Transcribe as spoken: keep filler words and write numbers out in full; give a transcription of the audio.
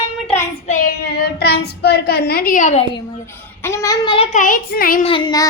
मी transfer transfer करणार या बॅगेमध्ये आणि मॅम मला काहीच नाही म्हणणार.